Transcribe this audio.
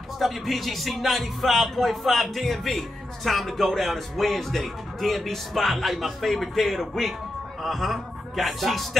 It's WPGC 95.5 DMV. It's time to go down. It's Wednesday. DMV Spotlight, my favorite day of the week. Got G.